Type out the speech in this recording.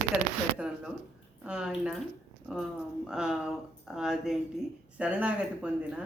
క్షేత్రంలో ఆయన అదేంటి శరణాగతి పొందిన.